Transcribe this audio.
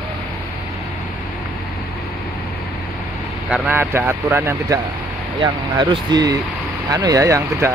Karena ada aturan yang harus di anu ya, yang tidak.